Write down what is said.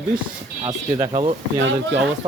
আজকে দেখাবো পেঁয়াজের কি অবস্থা।